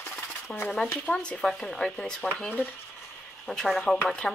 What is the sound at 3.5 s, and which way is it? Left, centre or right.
Speech, centre.